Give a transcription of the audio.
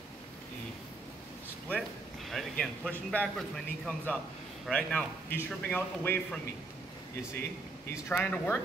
Knee split, right? Again, pushing backwards, my knee comes up. All right, now he's shrimping out away from me. You see? He's trying to work.